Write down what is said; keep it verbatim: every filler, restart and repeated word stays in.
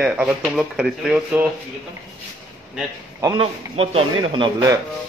अगर तुम लोग खरीदते हो तो हम ना mo chomni no hona bole।